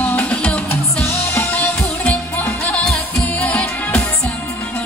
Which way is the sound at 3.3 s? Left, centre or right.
Centre.